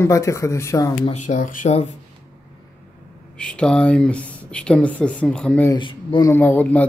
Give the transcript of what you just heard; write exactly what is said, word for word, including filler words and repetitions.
אמבטיה חדשה, מה שעכשיו שתים עשרה עשרים וחמש, בוא נאמר עוד מעט.